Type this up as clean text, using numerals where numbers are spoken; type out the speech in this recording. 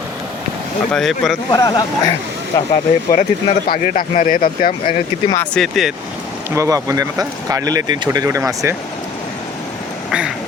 आता हे परत इथनं आता पागडी टाकणार आहेत. आता त्या किती मासे येते बघू आपण. त्यांना आता काढलेले आहेत छोटे छोटे मासे.